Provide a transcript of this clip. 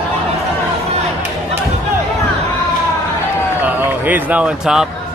Uh-oh, he's now on top.